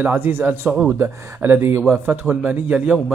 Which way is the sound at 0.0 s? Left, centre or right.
Right.